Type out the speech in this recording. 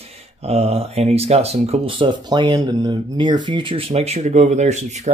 And he's got some cool stuff planned in the near future, so make sure to go over there, subscribe.